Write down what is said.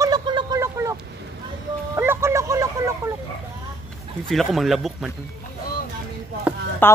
Kulok, kulok, kulok, kulok. Kulok, kulok, kulok, kulok, kulok. Feel ako manglabok man.